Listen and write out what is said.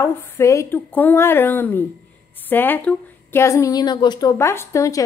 Feito com arame, certo? Que as meninas gostou bastante.